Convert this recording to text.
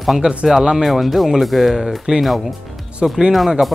ஃபங்கர்ஸு எல்லாமே வந்து உங்களுக்கு க்ளீன் ஆகும். ஸோ க்ளீன் ஆனதுக்கப்புறம்.